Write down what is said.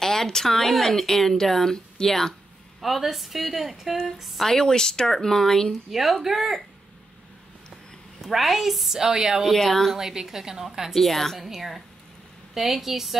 Add time and yeah. All this food it cooks. I always start mine. Yogurt. Rice. Oh yeah, we'll definitely be cooking all kinds of stuff in here. Thank you so